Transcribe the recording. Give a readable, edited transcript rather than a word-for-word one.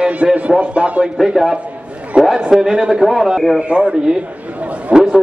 Their swashbuckling pickup. Gladstone in the corner. Their authority here. Whistle.